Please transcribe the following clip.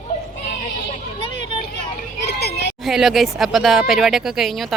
Hello guys, അപ്പോൾ ദാ പരിപാടിയൊക്കെ കഴിഞ്ഞു.